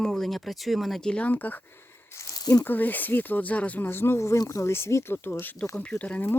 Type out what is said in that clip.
Мовлення, працюємо на ділянках. Інколи світло, от зараз у нас знову вимкнули світло, тож до комп'ютера не можна.